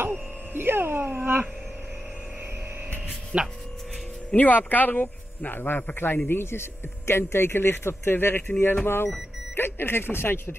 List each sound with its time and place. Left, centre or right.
0.0 s a sound: right
1.0 s dog: right
3.3 s speech: centre
4.4 s a man's voice: left